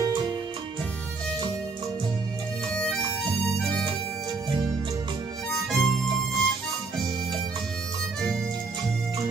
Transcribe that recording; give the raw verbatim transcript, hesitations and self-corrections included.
(no speech)